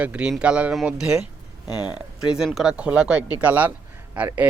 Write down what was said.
Green কালারের মধ্যে present করা খোলা কয়েকটি কালার। আর